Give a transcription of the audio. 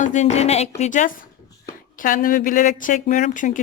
Zincirine ekleyeceğiz. Kendimi bilerek çekmiyorum çünkü.